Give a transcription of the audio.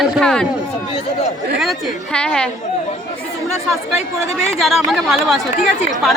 খান। দেখা যাচ্ছে? হ্যাঁ হ্যাঁ। তোমরা সাবস্ক্রাইব করে দেবে যারা আমাকে ভালোবাসো, ঠিক আছে? পাড়া।